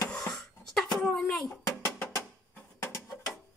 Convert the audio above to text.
Stop following me!